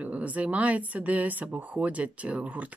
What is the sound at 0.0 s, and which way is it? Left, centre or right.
Speech, right.